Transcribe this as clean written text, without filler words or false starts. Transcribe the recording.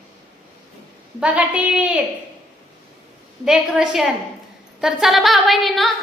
बघा टीव्हीत डेकोरेशन. तर चला भाऊ बहिणीनो.